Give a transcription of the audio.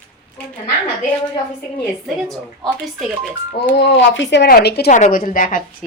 কোনটা? না না, দেহ অফিস থেকে নিয়ে এসেছে। দেখেছো, অফিস থেকে পেয়েছে। ও অফিসে এবার অনেক কিছু অর্ডার করেছিল, দেখাচ্ছি।